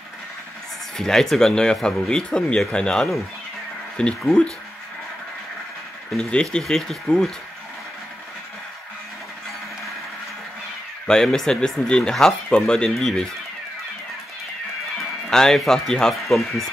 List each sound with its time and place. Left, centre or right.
0.9 s speech: centre
6.3 s speech: centre
11.1 s speech: centre
15.0 s speech: centre